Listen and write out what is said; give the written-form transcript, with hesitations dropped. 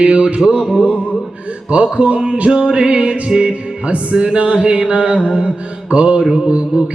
ওঠো মন, কখন ঝরেছে হাসনা হেনা, কর্ম মুখে।